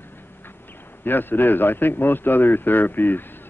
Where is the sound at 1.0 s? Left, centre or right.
Left.